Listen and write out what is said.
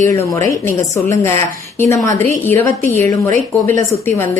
7 முறை நீங்க சொல்லுங்க. இந்த மாதிரி 27 முறை கோவிலை சுத்தி வந்து.